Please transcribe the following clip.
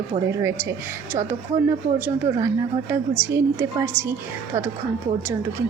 পড়ে রয়েছে। যতক্ষণ না পর্যন্ত রান্নাঘরটা গুছিয়ে নিতে পারছি ততক্ষণ পর্যন্ত কিন্তু।